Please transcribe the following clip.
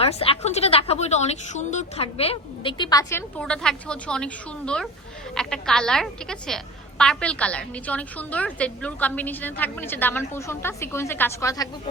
এখন যেটা দেখাবো এটা অনেক সুন্দর থাকবে, দেখতেই পাচ্ছেন পুরোটা থাকছে হচ্ছে অনেক সুন্দর একটা কালার, ঠিক আছে, পার্পেল কালার, নিচে অনেক সুন্দর জেড ব্লুর কম্বিনেশনে থাকবে, নিচে দামান পোর্শনটা সিকোয়েন্সে কাজ করা থাকবে।